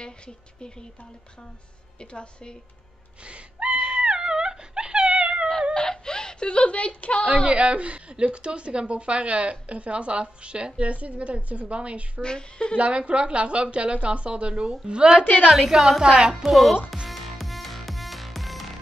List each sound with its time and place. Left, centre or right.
2.0 s a woman's voice: left
3.3 s a sound: right
4.0 s dog: right
5.8 s a sound: left
7.4 s a woman's voice: right
10.8 s a woman's voice: right
12.2 s a woman's voice: left
12.7 s a woman's voice: right
15.1 s a woman's voice: left
16.0 s speech: right
16.4 s speech: centre
17.1 s music: centre